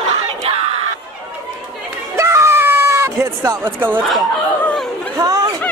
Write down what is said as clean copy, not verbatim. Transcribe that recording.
Can't stop. Let's go, let's go. Huh?